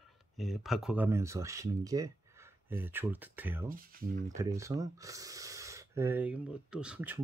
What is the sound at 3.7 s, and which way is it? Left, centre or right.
Speech, right.